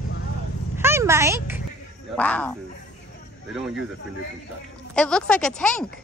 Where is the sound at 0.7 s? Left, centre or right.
Centre.